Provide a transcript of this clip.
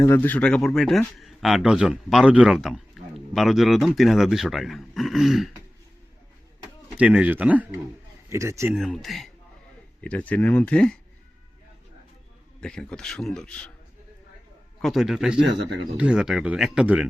3200 টাকা পড়বে এটা। আর ডজন 12 জোড়ার দাম, 12 জোড়ার দাম 3200 টাকা। চেনের জুতা না? এটা চেনের মধ্যে, এটা চেনের মধ্যে দেখেন কত সুন্দর। কত এটার প্রাইস? 2000 টাকা ডজন। 2000 টাকা ডজন একটা ধরেন।